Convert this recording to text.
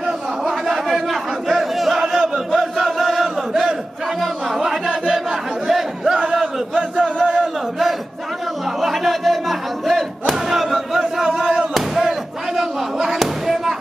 الله وحده ذي ما حد. إحنا بالفلسفة يلا بليلة. سعد الله وحده ذي ما حد. إحنا بالفلسفة يلا بليلة. سعد الله وحده ذي ما حد. إحنا بالفلسفة يلا بليلة. سعد الله وحده ذي ما.